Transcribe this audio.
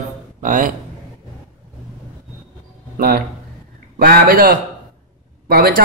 Đấy. Này. Và bây giờ vào bên trong.